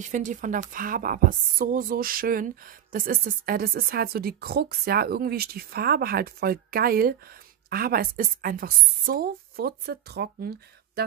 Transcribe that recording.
Ich finde die von der Farbe aber so, so schön. Das ist halt so die Krux, ja. Irgendwie ist die Farbe halt voll geil. Aber es ist einfach so furzetrocken, dass